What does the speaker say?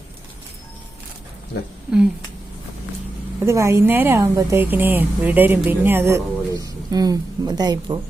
അത് വൈകുന്നേരം ആകുമ്പോഴത്തേക്കിനെ വിടരും, പിന്നെ അത് ഇതായിപ്പോ.